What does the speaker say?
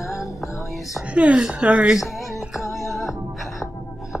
Sorry.